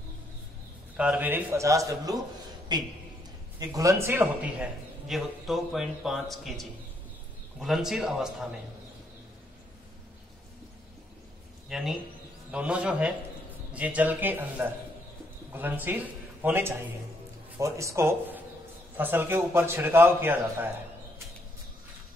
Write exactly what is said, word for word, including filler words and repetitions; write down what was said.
Carbaryl पचास W P ये घुलनशील होती है, ये दो पॉइंट पांच के जी घुलनशील अवस्था में, यानी दोनों जो है ये जल के अंदर घुलनशील होने चाहिए और इसको फसल के ऊपर छिड़काव किया जाता है।